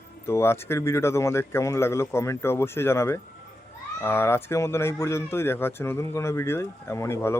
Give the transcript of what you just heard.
তো আজকের ভিডিওটা তোমাদের কেমন লাগলো কমেন্টে অবশ্যই জানাবে। আর আজকের মতন এই পর্যন্তই, দেখা হচ্ছে নতুন কোনো ভিডিওয়। এমনই ভালো।